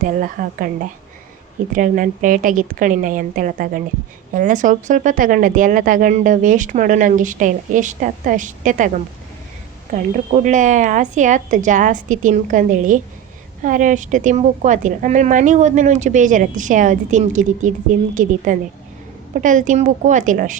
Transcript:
ಎಲ್ಲ ಹಾಕೊಂಡೆ. ಇದ್ರಾಗ ನಾನು ಪ್ಲೇಟಾಗಿ ಇತ್ಕೊಂಡು ನಾ ಎಂತೆಲ್ಲ ತಗೊಂಡೆ, ಎಲ್ಲ ಸ್ವಲ್ಪ ಸ್ವಲ್ಪ ತಗೊಂಡದ್ದು. ಎಲ್ಲ ತಗೊಂಡು ವೇಸ್ಟ್ ಮಾಡೋ ನಂಗೆ ಇಷ್ಟ ಇಲ್ಲ. ಎಷ್ಟು ಆಯ್ತು ಅಷ್ಟೇ ತಗೊಂಬ. ಕಂಡ್ರೆ ಕೂಡಲೇ ಆಸೆ ಆತು ಜಾಸ್ತಿ ತಿನ್ಕಂದೇಳಿ, ಆದರೆ ಅಷ್ಟು ತಿಂಬುಕ್ಕೂ ಆತಿಲ್ಲ. ಆಮೇಲೆ ಮನೆಗೆ ಹೋದ್ಮೇಲೆ ಒಂಚೂರು ಬೇಜಾರಾತು, ಶ್ಯಾ ಅದು ತಿನ್ಕಿದಿತ್ತು ಇದು ತಿನ್ಕಿದಿತ್ತು ಅಂದೇಳಿ. ಬಟ್ ಅದು ತಿಂಬುಕ್ಕೂ ಆತಿಲ್ಲ ಅಷ್ಟು.